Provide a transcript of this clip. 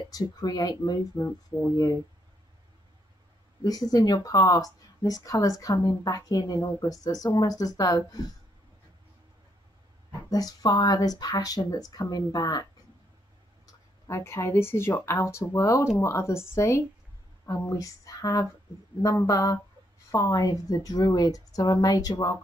To create movement for you. This is in your past. This colour's coming back in August. It's almost as though there's fire, there's passion that's coming back. Okay, this is your outer world and what others see. And we have number 5, the Druid. So a major